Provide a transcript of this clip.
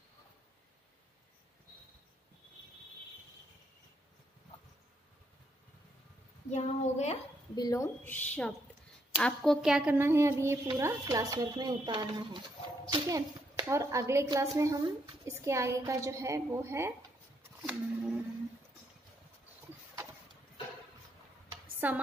यहाँ हो गया विलोम शब्द। आपको क्या करना है, अभी ये पूरा क्लास वर्क में उतारना है, ठीक है। और अगले क्लास में हम इसके आगे का जो है वो है।